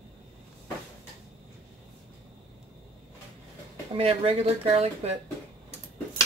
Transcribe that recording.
I mean, I have regular garlic, but